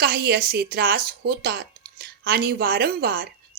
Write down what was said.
काही असे त्रास होतात आणि वारंवार.